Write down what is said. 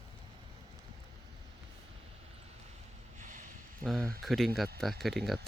아, 그림 같다, 그림 같다.